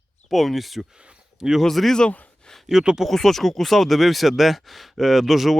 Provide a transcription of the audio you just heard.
Повністю його зрізав. І ото по кусочку кусав, дивився, де до живої.